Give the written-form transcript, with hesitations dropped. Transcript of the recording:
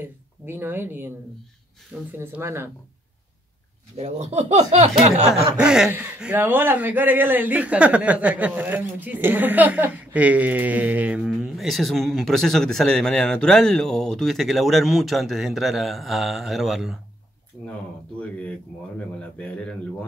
Vino él y en un fin de semana grabó. Grabó las mejores violas del disco, ¿entendés? O sea, como es muchísimo. ¿Ese es un proceso que te sale de manera natural o tuviste que laburar mucho antes de entrar a grabarlo? No, tuve que acomodarme con la pedalera en el.